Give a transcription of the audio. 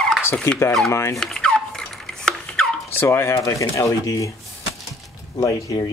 So keep that in mind. So I have like an LED light here.